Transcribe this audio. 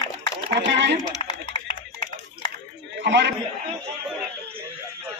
होती हुई हमारे।